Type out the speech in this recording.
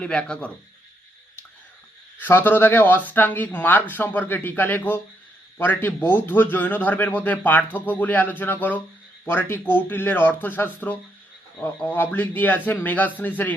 ব্যাখ্যা করো। 17 দাগে অষ্টাঙ্গিক মার্গ সম্পর্কে টিকা লেখো। পরেরটি বৌদ্ধ জৈন ধর্মের মধ্যে পার্থক্যগুলি আলোচনা করো। পরেরটি কৌটিল্যের অর্থশাস্ত্র, অবলিক দিয়ে আছে মেগাস্থনিসের।